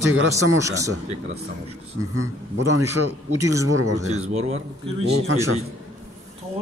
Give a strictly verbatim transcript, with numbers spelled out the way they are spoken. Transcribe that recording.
Тек растаможкасы. Да, тек растаможкасы. Бұдан еще утильсбор бар. Утильсбор бар. Ол қанша?